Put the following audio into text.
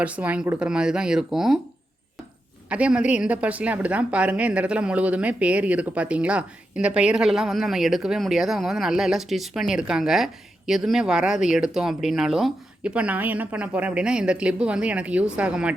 Purse வாங்கி கொடுக்குற மாதிரி தான் இருக்கும். அதே மாதிரி இந்த பர்ஸ்லேயும் அப்படி தான் பாருங்கள். இந்த இடத்துல முழுவதுமே பேர் இருக்குது பார்த்தீங்களா? இந்த பெயர்களெல்லாம் வந்து நம்ம எடுக்கவே முடியாது. அவங்க வந்து நல்லா எல்லாம் ஸ்டிச் பண்ணியிருக்காங்க. எதுவுமே வராது எடுத்தோம் அப்படின்னாலும். இப்போ நான் என்ன பண்ண போகிறேன் அப்படின்னா, இந்த கிளிப்பு வந்து எனக்கு யூஸ் ஆக மாட்டேங்குது.